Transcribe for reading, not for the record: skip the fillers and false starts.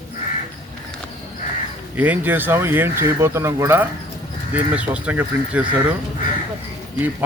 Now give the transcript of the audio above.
ఏం చేసాము, ఏం చేయబోతున్నాం కూడా దీని మీద స్పష్టంగా ప్రింట్ చేశారు. ఈ.